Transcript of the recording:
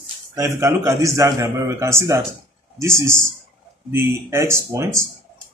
Now, if you can look at this diagram, we can see that this is the X point.